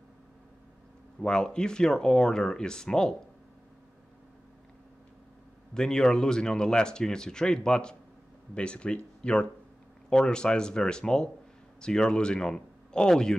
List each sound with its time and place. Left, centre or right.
1.2 s speech: centre
5.8 s speech: centre